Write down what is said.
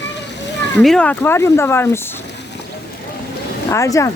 Miro akvaryumda varmış. Ercan.